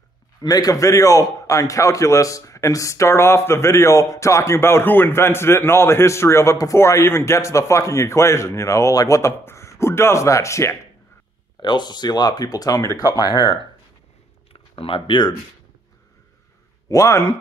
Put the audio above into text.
Make a video on calculus and start off the video talking about who invented it and all the history of it before I even get to the fucking equation, you know? Like, what the... Who does that shit? I also see a lot of people tell me to cut my hair. Or my beard. One,